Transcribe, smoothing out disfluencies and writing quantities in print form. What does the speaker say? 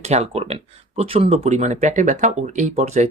খেয়াল করবেন, প্রচন্ড পরিমাণে পেটে ব্যথা ওর এই পর্যায়ে।